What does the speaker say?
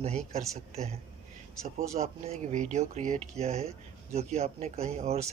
नहीं कर सकते हैं। सपोज़ आपने एक वीडियो क्रिएट किया है जो कि आपने कहीं और से।